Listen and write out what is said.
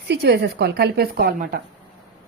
Stitch వేసేసుకోవాలి, కలిపేసుకోవాలన్నమాట.